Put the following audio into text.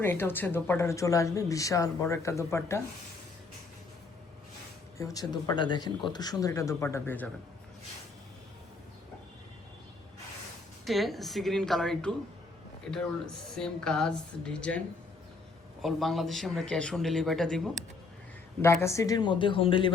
এটা হচ্ছে দোপাট্টাটা চলে আসবে, বিশাল বড় একটা দোপাট্টা। এ হচ্ছে দোপাট্টা, দেখেন কত সুন্দর একটা দোপাট্টা পেয়ে যাবেন। Sea green colour একটু, এটার সেম কাজ ডিজাইন। অল বাংলাদেশে আমরা ক্যাশ অন ডেলিভারিটা দিব। ঢাকা সিটির মধ্যে হোম ডেলিভারি।